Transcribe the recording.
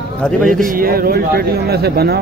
हादी भाई ये royal stadium में से बना।